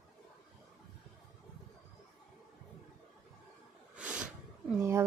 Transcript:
ને હવે.